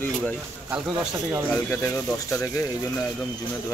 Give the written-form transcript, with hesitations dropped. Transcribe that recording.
উড়াই। কালকেও 10টা থেকে হবে? কালকে থেকে 10টা থেকে, এই জন্য একদম জুনেদ।